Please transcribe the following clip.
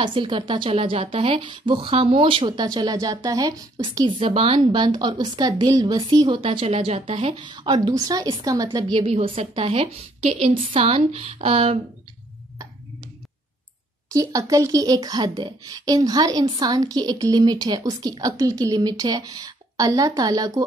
हासिल करता चला जाता है, वो खामोश होता चला जाता है, उसकी ज़बान बंद और उसका दिल वसी होता चला जाता है। और दूसरा इसका मतलब ये भी हो सकता है कि इंसान की अकल की एक हद है, इन हर इंसान की एक लिमिट है, उसकी अक्ल की लिमिट है। अल्लाह ताला को।